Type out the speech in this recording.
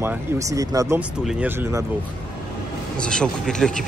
И усидеть на одном стуле, нежели на двух. Зашел купить легкий.